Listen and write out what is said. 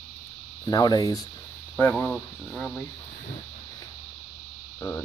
Nowadays, I have one of those pieces around me.